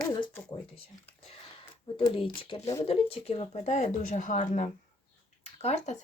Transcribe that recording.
Заспокойтеся. Водолійчики. Для водолійчиків випадає дуже гарна карта.